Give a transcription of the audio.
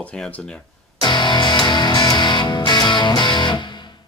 Both hands in there.